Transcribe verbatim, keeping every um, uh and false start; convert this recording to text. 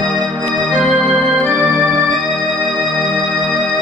(no speech)